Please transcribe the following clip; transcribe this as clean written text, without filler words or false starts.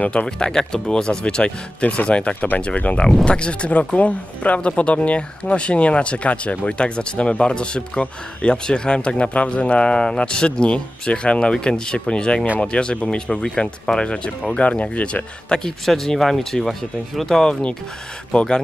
Minutowych, tak jak to było zazwyczaj w tym sezonie, tak to będzie wyglądało. Także w tym roku prawdopodobnie no się nie naczekacie, bo i tak zaczynamy bardzo szybko. Ja przyjechałem tak naprawdę na 3 dni. Przyjechałem na weekend, dzisiaj poniedziałek miałem odjeżdżać, bo mieliśmy w weekend parę rzeczy po ogarniach, wiecie, takich przed żniwami, czyli właśnie ten śrutownik, po